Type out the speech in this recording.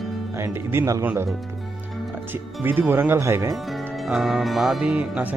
And ఇది Nalgonda route, ఇది Warangal highway. మాది నా.